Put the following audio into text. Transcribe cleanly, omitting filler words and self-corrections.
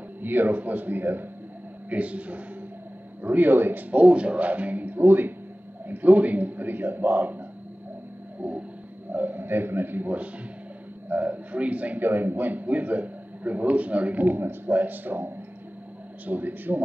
Here, of course, we have cases of real exposure, I mean, including Richard Wagner, who definitely was a free thinker and went with the revolutionary movements quite strong. So did Schumann.